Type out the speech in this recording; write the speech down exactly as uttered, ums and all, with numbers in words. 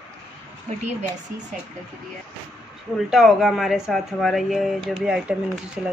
But ये वैसे ही set करके दिया है। उल्टा होगा हमारे साथ, हमारा ये जो भी आइटम है नीचे चला।